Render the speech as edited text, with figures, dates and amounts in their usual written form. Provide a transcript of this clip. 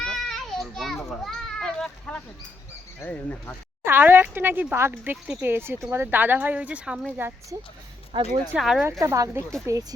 আরও একটা নাকি বাঘ দেখতে পেয়েছে তোমাদের দাদা ভাই, ওই যে সামনে যাচ্ছে আর বলছে আরও একটা বাঘ দেখতে পেয়েছি।